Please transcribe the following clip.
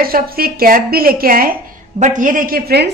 Shop से cap भी लेके आए, बट ये देखिए फ्रेंड्स।